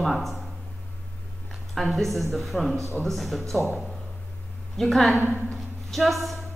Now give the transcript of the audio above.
Mat, and this is the front, or this is the top. You can just